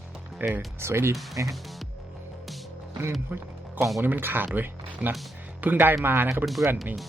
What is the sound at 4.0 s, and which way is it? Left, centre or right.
Speech, right.